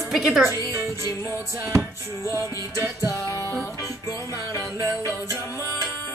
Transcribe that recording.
Speaking through. 지우지 못할 추억이 됐다. 볼만한 멜로드라마.